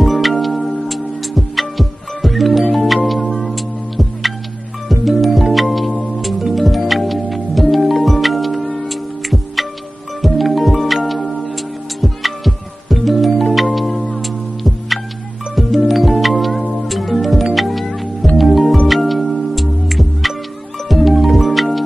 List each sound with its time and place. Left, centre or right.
0.0 s music: centre
17.8 s music: centre
18.4 s music: centre